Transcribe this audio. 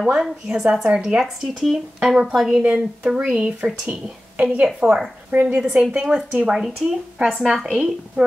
1 because that's our dx dt, and we're plugging in 3 for t, and you get 4. We're going to do the same thing with dy dt. Press math 8. We're